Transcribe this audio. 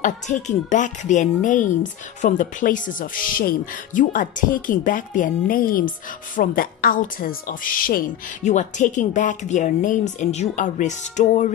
Are taking back their names from the places of shame. You are taking back their names from the altars of shame. You are taking back their names and you are restoring.